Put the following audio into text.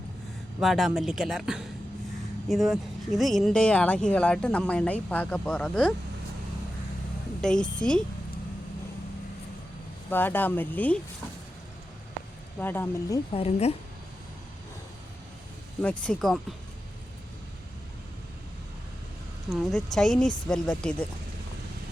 வாடாமல்லி கலர். இது இன்றைய அழகிகளாட்டு நம்ம இன்னைக்கு பார்க்க போகிறது. டெய்ஸி, வாடாமல்லி, வாடாமல்லி பாருங்க. மெக்சிகோ. இது சைனீஸ் வெல்வெட். இது.